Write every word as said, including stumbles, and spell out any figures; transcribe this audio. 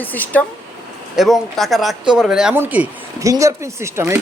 System এবং টাকা রাখতেও পারবেন, এমনকি ফিঙ্গারপ্রিন্ট সিস্টেম।